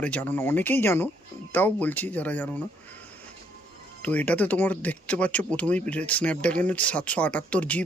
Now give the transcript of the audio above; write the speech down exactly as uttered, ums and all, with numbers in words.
জানো না, অনেকেই জানো, তাও বলছি যারা জানো না। তো এটাতে তোমার দেখতে পাচ্ছ প্রথমেই স্ন্যাপড্রাগনের সাতশো আটাত্তর জি।